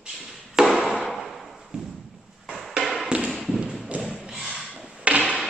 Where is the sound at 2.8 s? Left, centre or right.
Centre.